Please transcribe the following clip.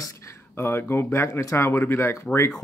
Go back in the time, would it be like Ray